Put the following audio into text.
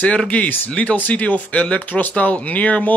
Sergey's little city of Elektrostal near